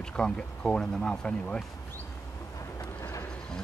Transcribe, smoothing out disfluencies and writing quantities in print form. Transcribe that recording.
Can't get the corn in the mouth anyway.